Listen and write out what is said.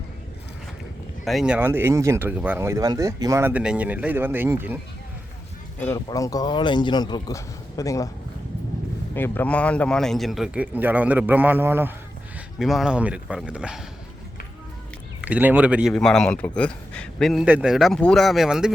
இங்கே வந்து என்ஜின் இருக்குது பாருங்கள். இது வந்து விமானத்தின் என்ஜின் இல்லை, இது வந்து என்ஜின். இது ஒரு பழங்கால என்ஜின் ஒன்று இருக்குது பார்த்தீங்களா? மிக பிரம்மாண்டமான என்ஜின் இருக்குது. இங்கே வந்து ஒரு பிரம்மாண்டமான விமானமும் இருக்குது பாருங்கள். இதுலேயும் ஒரு பெரிய விமானம் ஒன்று இருக்குது. இந்த இடம் பூராவே வந்து.